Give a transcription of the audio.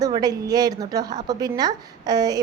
ഇവിടെ ഇല്ലായിരുന്നു കേട്ടോ. അപ്പോൾ പിന്നെ.